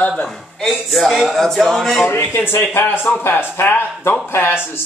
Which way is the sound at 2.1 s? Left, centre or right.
Left.